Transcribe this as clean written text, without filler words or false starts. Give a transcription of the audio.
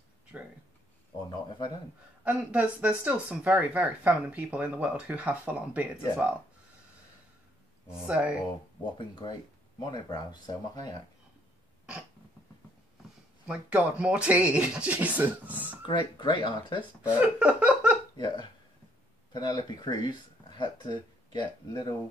True. Or not if I don't. And there's still some very, very feminine people in the world who have full-on beards as well. Or whopping great monobrows, Salma Hayek. My God, more tea. Jesus. Great, great artist, but yeah. Penelope Cruz had to get little